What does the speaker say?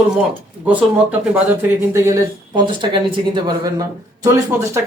গোসল মগটা আপনি বাজার থেকে কিনতে গেলে 50 টাকার নিচে কিনতে পারবেন না, 40-50 টাকা।